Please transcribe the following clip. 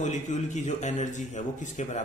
Molecule की जो energy है वो किसके बराबर?